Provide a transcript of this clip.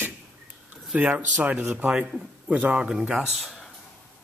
The outside of the pipe with argon gas.